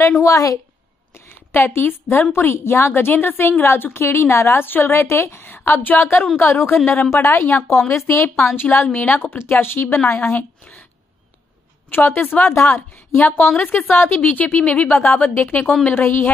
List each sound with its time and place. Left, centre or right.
0.2 s a woman's voice: left
1.1 s a woman's voice: left
2.3 s a woman's voice: left
5.7 s speech: left
6.4 s a woman's voice: left
8.5 s a woman's voice: left
10.6 s a sound: left
11.9 s a woman's voice: left
12.5 s a woman's voice: left
13.6 s a woman's voice: left
14.2 s speech: left
15.0 s a woman's voice: left